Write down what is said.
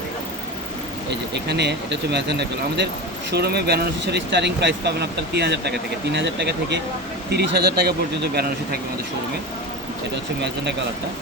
এই যে এখানে এটা হচ্ছে ম্যাজেন্ডা কালার। আমাদের শোরুমে বেনারসি শাড়ি স্টার্টিং প্রাইস পাবেন আপনার 3000 টাকা থেকে, 3000 টাকা থেকে 30,000 টাকা পর্যন্ত বেনারসি থাকবে আমাদের শোরুমে। এটা হচ্ছে ম্যাজেন্ডা কালারটা।